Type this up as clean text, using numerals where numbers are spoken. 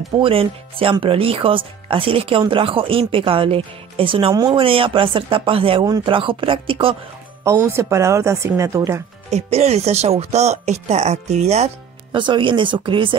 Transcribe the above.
Apuren, sean prolijos, así les queda un trabajo impecable. Es una muy buena idea para hacer tapas de algún trabajo práctico o un separador de asignatura. Espero les haya gustado esta actividad. No se olviden de suscribirse.